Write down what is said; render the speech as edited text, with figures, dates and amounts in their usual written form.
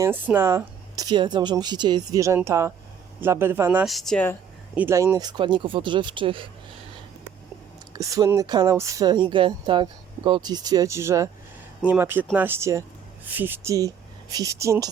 Mięsna. Twierdzą, że musicie jeść zwierzęta dla B12 i dla innych składników odżywczych. Słynny kanał Sferige, tak? Goatis twierdzi, że nie ma 15, 50, 15 czy